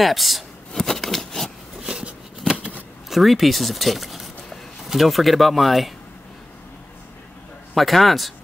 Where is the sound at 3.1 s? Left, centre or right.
Centre.